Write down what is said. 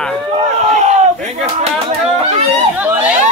Venga,